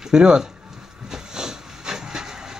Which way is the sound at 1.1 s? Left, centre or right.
Centre.